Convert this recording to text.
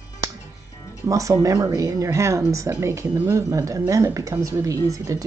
Muscle memory in your hands that making the movement, and then it becomes really easy to do.